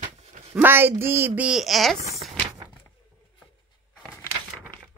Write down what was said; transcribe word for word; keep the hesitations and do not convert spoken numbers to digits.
My D B S.